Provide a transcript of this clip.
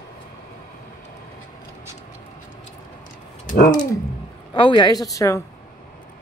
Oh ja, is dat zo?